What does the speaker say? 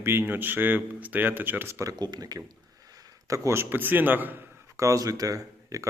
Бійню чи здаєте через перекупників. Також по цінах вказуйте, яка.